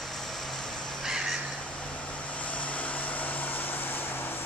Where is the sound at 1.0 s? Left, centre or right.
Centre.